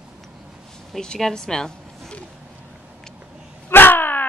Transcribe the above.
At least you got a smell.